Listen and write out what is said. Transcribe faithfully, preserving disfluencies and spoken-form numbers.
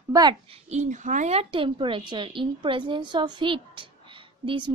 But in higher temperature, in presence of heat, this